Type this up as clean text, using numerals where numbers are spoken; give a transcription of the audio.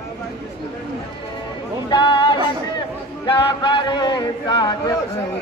हिदायत जाफ़र सादिक।